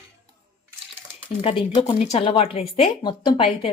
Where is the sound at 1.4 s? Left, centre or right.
Left.